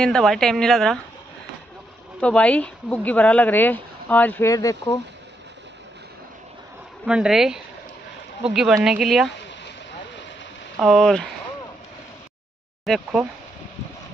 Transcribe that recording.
तो भाई टाइम नहीं लग रहा। तो भाई बुग्गी भरा लग रहे आज फिर देखो मंडरे बुग्गी भरने के लिए। और देखो।